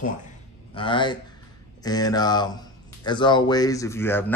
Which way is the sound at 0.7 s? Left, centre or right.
Centre.